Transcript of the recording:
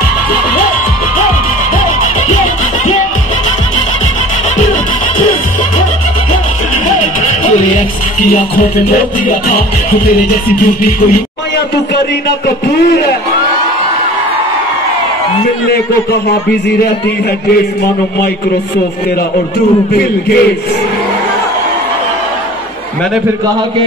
तेरे एक्स की आंखों में मोतिया था, तो तेरे जैसी ब्यूटी कोई माया तू करीना कपूर है। मिलने को कहा बिजी रहती है डेट्स, मानो माइक्रोसॉफ्ट तेरा और तू बिल गेट्स। मैंने फिर कहा कि।